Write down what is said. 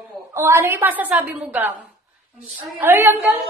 O, ano yung masasabi mo, Gang? Ay, ang ganda!